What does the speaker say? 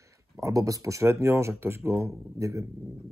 Albo bezpośrednio, że ktoś go, nie wiem,